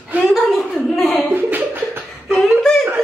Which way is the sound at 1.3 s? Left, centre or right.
Right.